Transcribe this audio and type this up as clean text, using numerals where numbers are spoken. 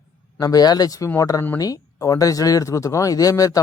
நம்ம 7 HP motor run பண்ணி 1.5 inch delivery எடுத்து கொடுத்துருக்கோம். இதேமாரி.